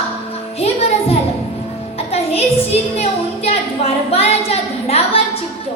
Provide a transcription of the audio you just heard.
हे बरं झालं. आता हे शीत नेऊन त्या द्वारपालाच्या धडावर चिकटव.